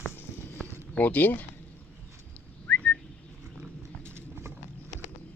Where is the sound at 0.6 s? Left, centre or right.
Left.